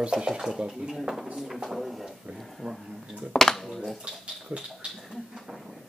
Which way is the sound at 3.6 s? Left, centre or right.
Centre.